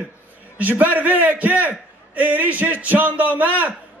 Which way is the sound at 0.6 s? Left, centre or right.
Right.